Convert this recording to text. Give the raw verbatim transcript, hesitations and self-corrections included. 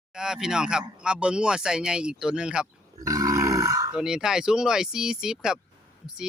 ครับพี่น้องครับ มาเบิ่งงัวใส่ใหญ่อีกตัวหนึ่งครับ ตัวนี้ท้ายสูงร้อยสี่สิบครับ